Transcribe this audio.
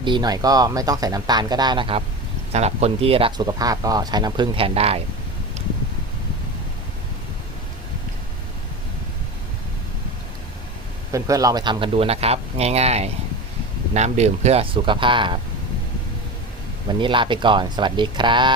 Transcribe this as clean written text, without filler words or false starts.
ดีหน่อยก็ไม่ต้องใส่น้ำตาลก็ได้นะครับสำหรับคนที่รักสุขภาพก็ใช้น้ำผึ้งแทนได้ เพื่อนๆลองไปทำกันดูนะครับ ง่ายๆ น้ำดื่มเพื่อสุขภาพ วันนี้ลาไปก่อน สวัสดีครับ